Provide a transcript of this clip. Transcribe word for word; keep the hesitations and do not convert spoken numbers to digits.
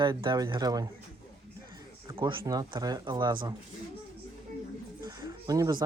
дев'ять гривень. Також на три леза. Ну, ніби.